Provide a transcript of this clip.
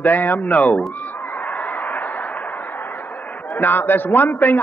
Damn nose. Now, there's one thing